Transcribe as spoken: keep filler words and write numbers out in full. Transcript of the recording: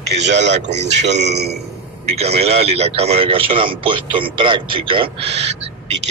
Que ya la Comisión Bicameral y la Cámara de Casación han puesto en práctica y que